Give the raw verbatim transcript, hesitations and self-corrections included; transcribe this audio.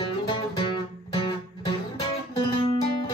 (no speech)